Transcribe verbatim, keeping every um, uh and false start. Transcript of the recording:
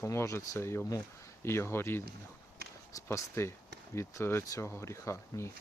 Допоможе це йому і його рідних спасти від цього гріха? Ні.